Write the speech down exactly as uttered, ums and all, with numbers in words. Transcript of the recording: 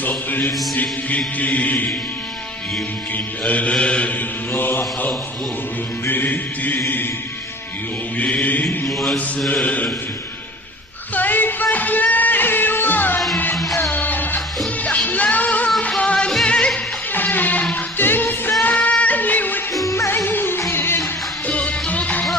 صبر في سكتي، يمكن ألاقي الراحة في غربتي، يومين وأسافر. خايفة تلاقي وردة تحلو في عينيك تنساني وتميل تقطفها.